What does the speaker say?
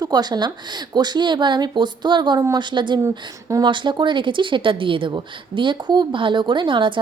কষালাম। কষিয়ে এবার আমি পোস্ত আর গরম মশলা যে মশলা করে রেখেছি সেটা দিয়ে দেবো। দিয়ে খুব ভালো করে নাড়াচাড়া।